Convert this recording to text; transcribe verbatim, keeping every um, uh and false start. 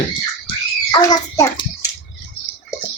আমার কাছে দাও।